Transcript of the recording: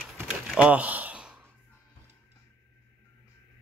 Oh.